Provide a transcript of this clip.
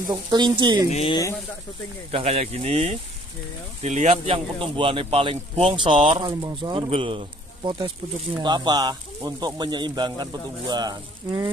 Untuk kelinci. Ini udah kayak gini. Dilihat yang pertumbuhannya paling bongsor, Paling bongsor. Unggul. Potes pucuknya. Untuk apa? Untuk menyeimbangkan pertumbuhan.